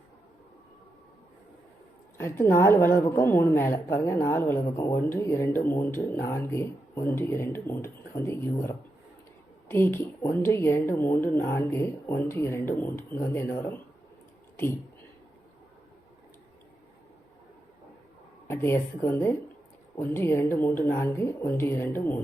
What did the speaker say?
அடுத்து 4 வலது பக்கம் 3 மேலே. பாருங்கள், 4 வலது பக்கம் 1 2 3 4 1 2 3. இங்கே வந்து யூ வரும். டிக்கு 1 2 3 4 1 2 3. இங்கே வந்து என்ன வரும்? டி. அடுத்து எஸ்ஸுக்கு வந்து 1 2 3 4 1 2 3.